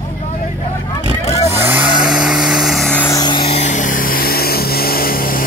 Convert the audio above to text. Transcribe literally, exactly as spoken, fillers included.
(no speech)